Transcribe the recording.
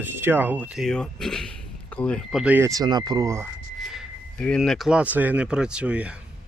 Стягувати його, коли подається напруга. Він не клацає, не працює.